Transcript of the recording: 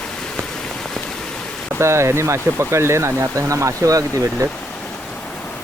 आता ह्यांनी मासे पकडले आणि आता ह्यांना मासे बघा किती भेटलेत.